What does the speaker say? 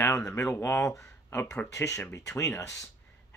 Down the middle wall of partition between us.